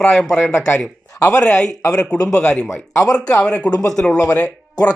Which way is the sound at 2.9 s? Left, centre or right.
Left.